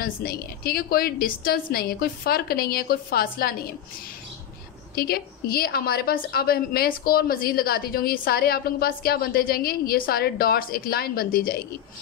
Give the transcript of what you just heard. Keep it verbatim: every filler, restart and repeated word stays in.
नहीं है, ठीक है, कोई डिस्टेंस नहीं है, कोई फ़र्क नहीं है, कोई फासला नहीं है, ठीक है। ये हमारे पास, अब मैं इसको और मज़ीद लगाती जाऊँगी, ये सारे आप लोगों के पास क्या बनते जाएंगे, ये सारे डॉट्स एक लाइन बनती जाएगी।